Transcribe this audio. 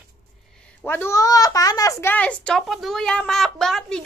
Waduh, panas guys. Copot dulu ya, maaf banget nih.